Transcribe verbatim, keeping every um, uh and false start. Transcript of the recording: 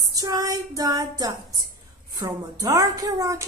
Try dot dot. From a dark and rocky.